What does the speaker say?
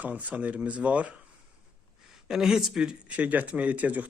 Kondisionerimiz var. Yəni heç bir şey gətirməyə ehtiyac yoxdur.